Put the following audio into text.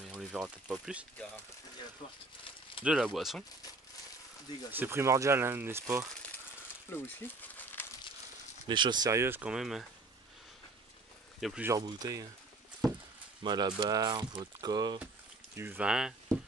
Mais on les verra peut-être pas plus. Il y a la porte. De la boisson. C'est primordial, hein, n'est-ce pas? Le whisky. Les choses sérieuses quand même. Hein. Il y a plusieurs bouteilles. Hein. Malabar, vodka, du vin.